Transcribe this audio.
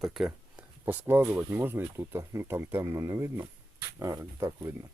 Таке поскладувати можна і тут, ну, там темно, не видно. А, так видно.